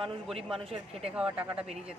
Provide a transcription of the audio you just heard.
মানুষ, গরিব মানুষের খেটে খাওয়া টাকাটা বেরিয়ে যেতে।